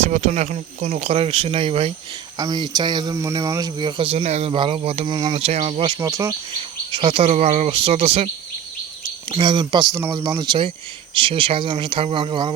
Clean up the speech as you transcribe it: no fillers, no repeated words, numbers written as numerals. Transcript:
বর্তমানে এখন কোনো করার কিছু নাই ভাই। আমি চাই একজন মনে মানুষ বিয়ে করার জন্য, একজন ভালো বর্তমান মানুষ চাই। আমার বয়স মাত্র 17-12 বছর চলতেছে। আমি একজন পাঁচ ওয়াক্ত নামাজ মানুষ চাই, সে সাহায্য আমার সাথে থাকবে, আমাকে ভালো।